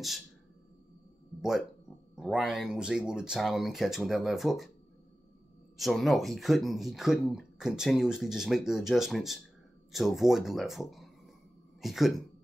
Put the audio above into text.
But Ryan was able to time him and catch him with that left hook. So no, he couldn't continuously just make the adjustments to avoid the left hook. He couldn't.